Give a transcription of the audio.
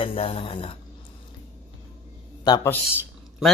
Ganda ng ano. Tapos,